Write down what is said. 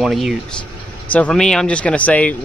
Want to use. So for me, I'm just going to say